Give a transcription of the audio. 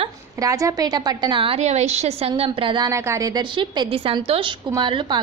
రాజాపేట పట్టణ ఆర్యవైశ్య సంఘం ప్రధాన కార్యదర్శి పెద్ది సంతోష్ కుమారులు.